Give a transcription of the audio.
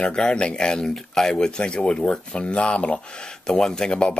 Gardening, and I would think it would work phenomenal. The one thing about